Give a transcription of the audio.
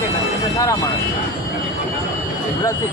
એટલે સારા માણસ. ગુલાબસિંહ.